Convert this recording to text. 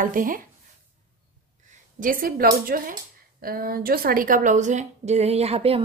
डालते हैं। जैसे ब्लाउज जो है, जो साड़ी का ब्लाउज है, जैसे यहाँ पे हम।